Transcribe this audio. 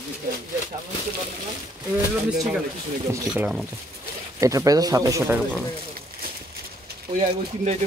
মিষ্টি কালারের মধ্যে। এটার প্রাইস 2700 টাকা পড়বে।